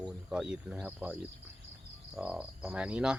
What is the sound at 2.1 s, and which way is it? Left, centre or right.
Speech, centre.